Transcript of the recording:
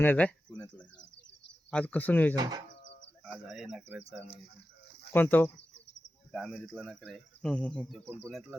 पुण्यात आहे. पुण्यातला आहे, हा. आज कसं नियोजन आहे? आज आहे नकऱ्याचा आणि कोणतं? कामेरीतला नकरा आहे. हम्म, हम्म, हम्म. ते पण पुण्यातला.